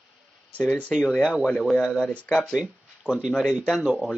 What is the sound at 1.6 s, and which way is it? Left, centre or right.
Mantra, centre.